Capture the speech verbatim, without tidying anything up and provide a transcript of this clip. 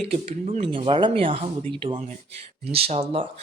பின்பும் நீங்கள் வழமையாக ஓதிக்கிட்டு வாங்க. இன்ஷா அல்லாஹ்.